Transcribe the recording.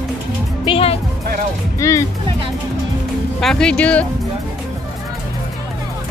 बेहाय गाखोहैदो।